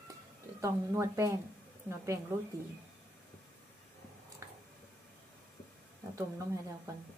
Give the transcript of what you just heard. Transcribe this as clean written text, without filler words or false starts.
ต้องนวดแป้ง นวดแป้งโรตี แล้วต้มนมให้แล้วก่อน